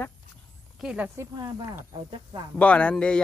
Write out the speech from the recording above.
จักขีดละ 15 บาท เอาจักสาม บ่อนั้นเด้